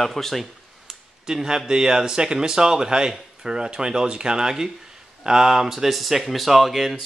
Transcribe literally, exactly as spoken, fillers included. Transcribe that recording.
Unfortunately, didn't have the, uh, the second missile, but hey, for uh, twenty dollars you can't argue. Um, so there's the second missile again.